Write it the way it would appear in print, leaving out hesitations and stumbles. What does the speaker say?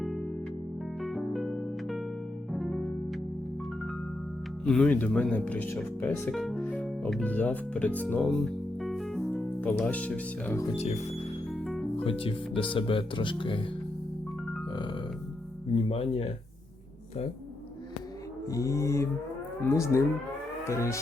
Ну і до мене прийшов песик, облизав перед сном, полащився, хотів до себе трошки внимання, так? І ми з ним перейшли.